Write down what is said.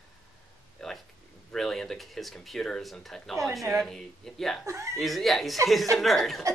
Like really into his computers and technology, and he's a nerd.